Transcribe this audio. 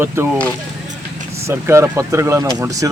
ಇವತ್ತು ಸರ್ಕಾರ ಪತ್ರಗಳನ್ನು ಹೊರಡಿಸಿದ.